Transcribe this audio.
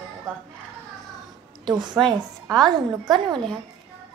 होगा। तो फ्रेंड्स, आज हम लोग करने वाले हैं।